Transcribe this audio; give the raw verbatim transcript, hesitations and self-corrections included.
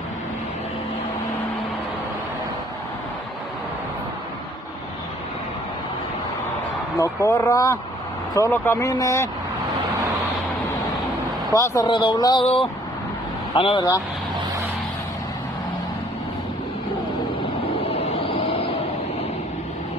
No corra, solo camine. Paso redoblado. Ah, no, ¿verdad?